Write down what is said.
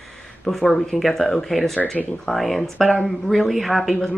before we can get the okay to start taking clients. But I'm really happy with